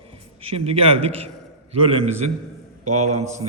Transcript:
Şimdi geldik rölemizin bağlantısını.